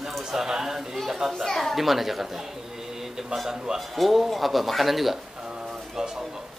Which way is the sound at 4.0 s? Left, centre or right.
Centre.